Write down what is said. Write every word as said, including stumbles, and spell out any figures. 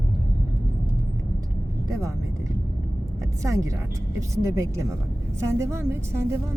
Devam edelim. Hadi sen gir artık. Hepsini de bekleme bak. Sen devam et, sen devam.